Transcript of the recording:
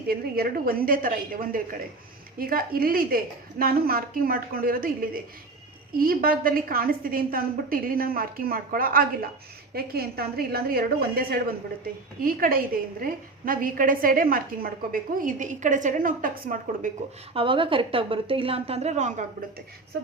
ಅಂದರೆ ಎರಡು ಒಂದೇ ಥರ ಇದೆ ಒಂದೇ ಕಡೆ. ಈಗ ಇಲ್ಲಿದೆ, ನಾನು ಮಾರ್ಕಿಂಗ್ ಮಾಡ್ಕೊಂಡಿರೋದು ಇಲ್ಲಿದೆ. ಈ ಭಾಗದಲ್ಲಿ ಕಾಣಿಸ್ತಿದೆ ಅಂತ ಅಂದ್ಬಿಟ್ಟು ಇಲ್ಲಿ ನಾನು ಮಾರ್ಕಿಂಗ್ ಮಾಡ್ಕೊಳ್ಳೋ ಆಗಿಲ್ಲ. ಯಾಕೆ ಅಂತ ಅಂದರೆ, ಇಲ್ಲಾಂದರೆ ಎರಡು ಒಂದೇ ಸೈಡ್ ಬಂದ್ಬಿಡುತ್ತೆ. ಈ ಕಡೆ ಇದೆ ಅಂದರೆ ನಾವು ಈ ಕಡೆ ಸೈಡೇ ಮಾರ್ಕಿಂಗ್ ಮಾಡ್ಕೋಬೇಕು, ಇದು ಈ ಕಡೆ ಸೈಡೇ ನಾವು ಟಕ್ಸ್ ಮಾಡ್ಕೊಡ್ಬೇಕು. ಆವಾಗ ಕರೆಕ್ಟಾಗಿ ಬರುತ್ತೆ, ಇಲ್ಲ ಅಂತಂದರೆ ರಾಂಗ್ ಆಗಿಬಿಡುತ್ತೆ. ಸೊ.